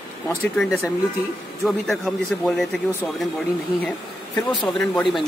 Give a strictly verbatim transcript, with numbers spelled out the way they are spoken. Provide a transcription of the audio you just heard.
Constituent assembly थी, जो अभी तक हम जिसे बोल रहे थे कि वो सॉवरेन बॉडी नहीं है, फिर वो सॉवरेन बॉडी बन।